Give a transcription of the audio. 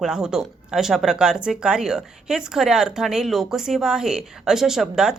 होतो. अशा प्रकारचे कार्य हेच खऱ्या अर्थाने लोकसेवा आहे, अशा शब्दात.